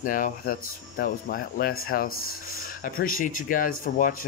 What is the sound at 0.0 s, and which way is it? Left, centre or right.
Speech, left.